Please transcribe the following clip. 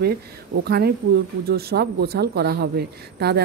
ওখানেই পুজোর সব গোছাল করা হবে। তা।